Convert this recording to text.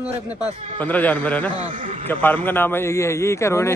अपने पास 15 जानवर है ना? हाँ। क्या फार्म का नाम है ये? क्या रोहिणी?